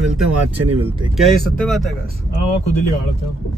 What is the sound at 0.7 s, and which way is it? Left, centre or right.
Speech, centre.